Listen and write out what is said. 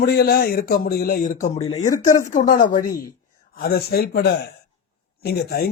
முடியல, இருக்க முடியல, இருக்க முடியல. இருக்கிறதுக்கு உண்டான வழி அதை செயல்பட நீங்க தயங்க.